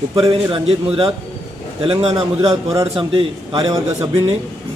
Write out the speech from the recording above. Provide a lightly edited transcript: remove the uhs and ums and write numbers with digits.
ఉప్పరవేణి రంజిత్ ముదిరాజ్, తెలంగాణ ముదిరాజ్ పోరాట సమితి కార్యవర్గ సభ్యుణ్ణి.